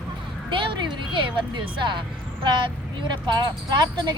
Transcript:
ದೇವರು ಇವರಿಗೆ ಒಂದು ದಿವಸ ಇವರ ಪ್ರಾರ್ಥನೆಗೆ.